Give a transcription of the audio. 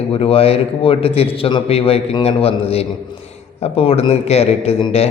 ഗുരുവായൂർക്ക് പോയിട്ട് തിരിച്ചു വന്നപ്പോൾ ഈ വഴിക്ക് ഇങ്ങനെ വന്നതേനു. അപ്പോൾ ഇവിടുന്ന് കയറിയിട്ട് ഇതിന്റെ.